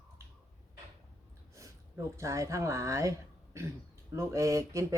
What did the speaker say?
ลูกชายทั้งหลาย ลูกเอกกิน